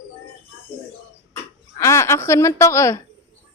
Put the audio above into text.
เอาขึ้นมันตก เออ